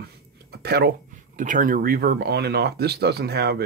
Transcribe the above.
A pedal to turn your reverb on and off. This doesn't have